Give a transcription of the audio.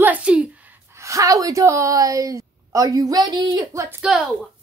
Let's see how it does. Are you ready? Let's go.